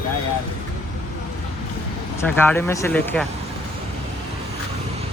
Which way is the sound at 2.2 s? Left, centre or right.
Centre.